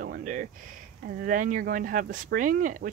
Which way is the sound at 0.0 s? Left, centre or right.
Right.